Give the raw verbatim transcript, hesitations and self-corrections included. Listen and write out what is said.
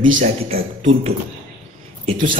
Bisa kita tuntut. Itu.